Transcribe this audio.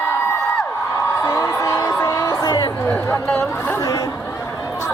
สี่ สี่ สี่ สี่ อันเดิม อันเดิม.